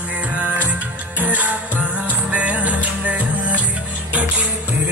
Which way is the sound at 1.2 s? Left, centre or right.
Right.